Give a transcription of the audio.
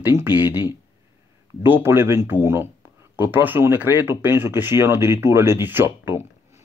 In piedi dopo le 21. Col prossimo decreto penso che siano addirittura le 18.